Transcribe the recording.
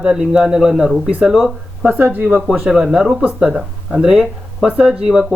ಲಿಂಗಾಣುಗಳನ್ನು ರೂಪಿಸಲು ಹೊಸ ಜೀವಕೋಶಗಳನ್ನು ರೂಪಿಸ್ತದ. ಅಂದರೆ ಹೊಸ.